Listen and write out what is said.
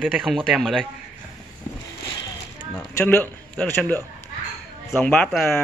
Thế không có tem ở đây. Đó, chất lượng, rất là chất lượng. Dòng bát.